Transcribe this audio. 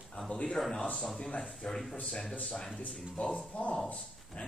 And believe it or not, something like 30% of scientists in both polls,